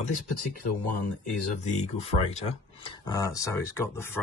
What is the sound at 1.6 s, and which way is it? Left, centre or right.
Speech, centre.